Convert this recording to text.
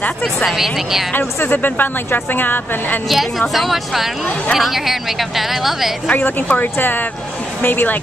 That's exciting. Amazing, yeah. And so has it been fun, like dressing up and Yes, it's so much fun getting your hair and makeup done. I love it. Are you looking forward to maybe like